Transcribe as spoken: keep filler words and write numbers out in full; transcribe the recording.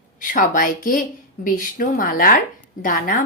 সবাইকে বিষ্ণুমালার দানা।